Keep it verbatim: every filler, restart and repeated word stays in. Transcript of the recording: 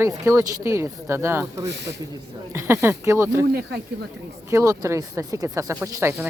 Кіло чотириста, да. триста п'ятдесят. Кіло, три... Ну, нехай кіло триста. Кіло триста. Скільки, Саша, почитайте.